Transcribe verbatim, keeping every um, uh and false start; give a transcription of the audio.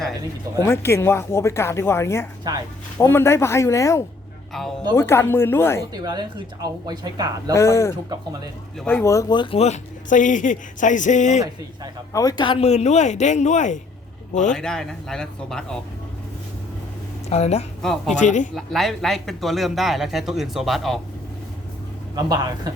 จะเล่นกี่ตัว ผมไม่เก่งว่ะกูเอาไปการ์ดดีกว่าอย่างเงี้ย ใช่ เพราะมันได้บายอยู่แล้ว เอา โอ้ยการหมื่นด้วย ปกติเวลาเล่นคือจะเอาไว้ใช้การ์ดแล้วค่อยชุบกลับเข้ามาเล่น หรือว่า เฮ้ย work work work สี่ใส่สี่ ต้องใส่สี่ใช่ครับ เอาไว้การหมื่นด้วย เด้งด้วย work ride ได้นะ ride แล้ว soul blast ออก อะไรนะ ก็พอ อีกทีดิ ride ride เป็นตัวเริ่มได้แล้วใช้ตัวอื่น soul blast ออก ลำบาก